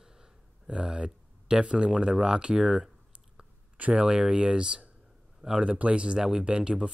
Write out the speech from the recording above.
Definitely one of the rockier trail areas out of the places that we've been to before.